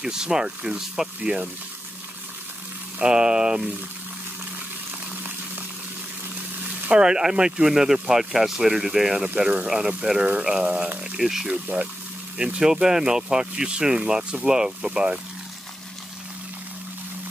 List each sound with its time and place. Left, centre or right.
0.0 s speech: centre
3.0 s speech: centre
6.9 s speech: centre
11.5 s speech: right